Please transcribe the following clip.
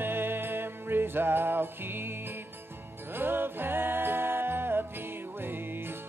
Memories I'll keep of happy ways.